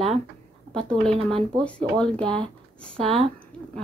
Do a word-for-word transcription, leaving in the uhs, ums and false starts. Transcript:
Patuloy naman po si Olga sa